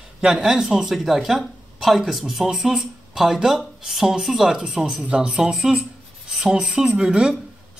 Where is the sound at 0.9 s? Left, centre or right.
Centre.